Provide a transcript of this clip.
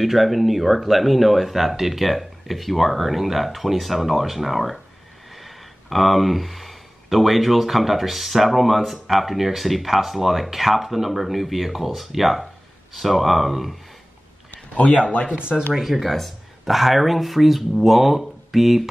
Drive in New York, let me know if that did get, if you are earning that $27 an hour. The wage rules come after several months after New York City passed a law that capped the number of new vehicles. Yeah, so, oh yeah, like it says right here, guys, the hiring freeze won't be